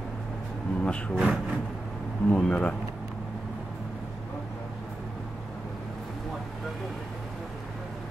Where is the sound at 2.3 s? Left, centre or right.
Centre.